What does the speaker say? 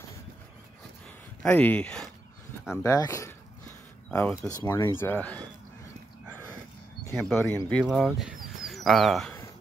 Hey, I'm back with this morning's Cambodian vlog.